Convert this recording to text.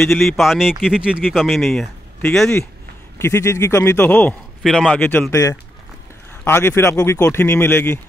बिजली, पानी, किसी चीज़ की कमी नहीं है। ठीक है जी, किसी चीज़ की कमी तो हो, फिर हम आगे चलते हैं। आगे फिर आपको कोई कोठी नहीं मिलेगी।